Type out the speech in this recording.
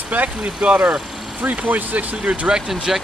We've got our 3.6 liter direct injected